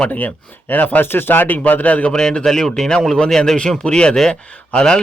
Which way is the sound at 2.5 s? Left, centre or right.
Centre.